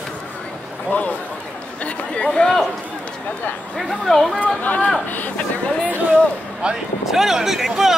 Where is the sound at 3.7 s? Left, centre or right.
Centre.